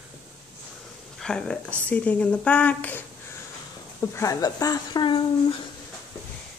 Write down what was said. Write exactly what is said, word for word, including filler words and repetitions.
Private seating in the back, a private bathroom.